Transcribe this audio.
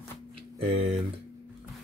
And